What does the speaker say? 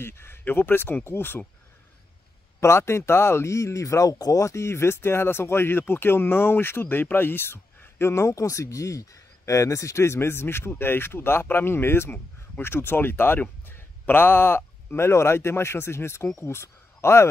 Eu vou para esse concurso para tentar ali livrar o corte e ver se tem a redação corrigida, porque eu não estudei para isso. Eu não consegui, nesses 3 meses, estudar para mim mesmo, um estudo solitário, para melhorar e ter mais chances nesse concurso. Ah,